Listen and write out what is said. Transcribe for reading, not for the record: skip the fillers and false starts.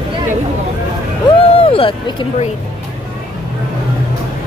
Ooh, look, we can breathe.